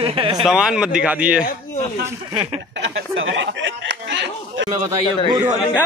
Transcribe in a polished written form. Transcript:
सामान मत दिखा दिए। मैं बताइए।